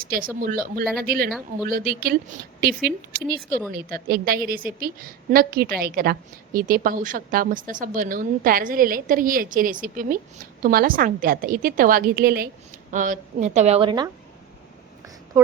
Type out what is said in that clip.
असं मुलांना दिलं ना, मुलं देखील टिफिन फिनिश करून येतात. एकदा ही रेसिपी नक्की ट्राय करा. इथे पाहू शकता, मस्त असा बनवून तयार झालेला आहे. तर ही याची रेसिपी मी तुम्हाला सांगते. आता इथे तवा घेतलेला आहे. तव्यावर ना.